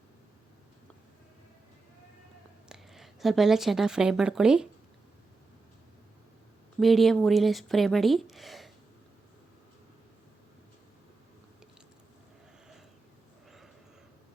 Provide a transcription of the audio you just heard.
ಸ್ವಲ್ಪ ಎಲ್ಲ ಚೆನ್ನಾಗಿ ಫ್ರೈ ಮಾಡ್ಕೊಳ್ಳಿ. ಮೀಡಿಯಮ್ ಉರಿಲೇ ಫ್ರೈ ಮಾಡಿ.